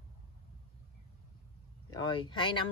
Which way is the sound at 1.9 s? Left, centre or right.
Centre.